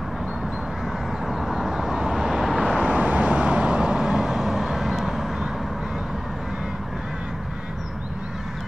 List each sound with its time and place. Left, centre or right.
1.2 s vehicle: centre
2.8 s vehicle: right
3.9 s vehicle: centre